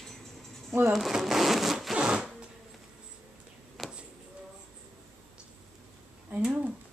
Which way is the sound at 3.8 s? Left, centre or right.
Centre.